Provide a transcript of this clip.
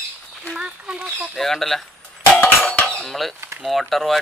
ഇതേ കണ്ടല്ലോ, നമ്മൾ മോട്ടറുമായിട്ട്.